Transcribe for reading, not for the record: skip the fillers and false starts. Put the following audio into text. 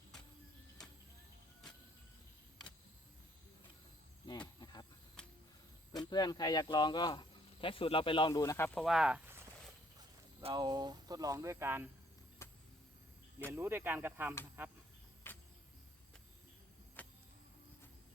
นี่นะครับ เพื่อนๆใครอยากลองก็ใช้สูตรเราไปลองดูนะครับ เพราะว่า เราทดลองด้วยการ เรียนรู้ด้วยการกระทำนะครับ